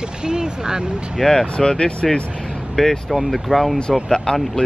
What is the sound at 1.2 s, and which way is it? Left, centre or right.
Speech, centre.